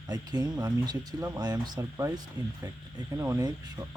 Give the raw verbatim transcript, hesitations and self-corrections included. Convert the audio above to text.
I came, আমি এসেছিলাম। I am surprised, in fact. এখানে অনেক।